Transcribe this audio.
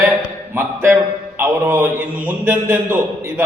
ಮತ್ತೆ ಅವರು ಇನ್ನು ಮುಂದೆಂದೆಂದು.